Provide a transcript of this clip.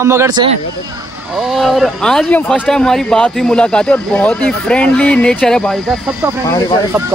रामगढ़ से। और आज भी हम फर्स्ट टाइम हमारी बात हुई, मुलाकात है, और बहुत ही फ्रेंडली नेचर है भाई का, सबका फ्रेंडली नेचर है, सबका।